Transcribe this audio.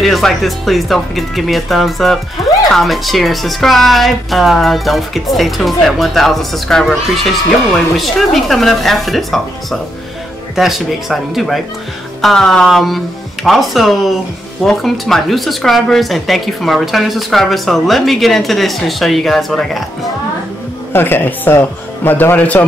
Videos like this, please don't forget to give me a thumbs up, comment, share, and subscribe. Don't forget to stay tuned for that 1,000 subscriber appreciation giveaway, which should be coming up after this haul. So that should be exciting too, right? Also, welcome to my new subscribers, and thank you for my returning subscribers. So let me get into this and show you guys what I got. Okay, so my daughter told